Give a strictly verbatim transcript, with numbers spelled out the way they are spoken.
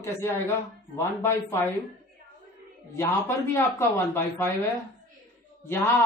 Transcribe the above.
कैसे आएगा, one by five, यहां पर भी आपका one by five है, यहां।